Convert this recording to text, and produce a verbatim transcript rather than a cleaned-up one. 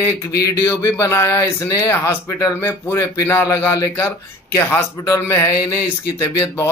एक वीडियो भी बनाया इसने हॉस्पिटल में पूरे पिना लगा लेकर कि हॉस्पिटल में है इन्हें, इसकी तबीयत बहुत।